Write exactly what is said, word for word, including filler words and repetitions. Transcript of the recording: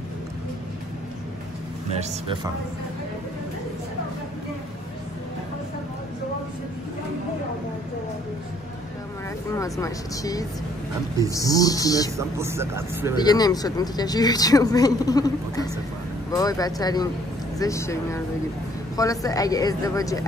مرسی، بفهم. ما رفتیم آزمایش چیز. من به زور تونستم دو سه قطره بدم. دیگه نمی‌شد اون تیکش یوتیوب. متاسفانه. وای بدترین زشت اینا رو بگیم. خلاصه اگه ازدواج.